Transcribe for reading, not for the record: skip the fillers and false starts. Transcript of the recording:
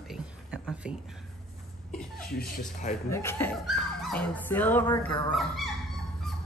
At my feet. She was just hiding. Okay. And Silver Girl.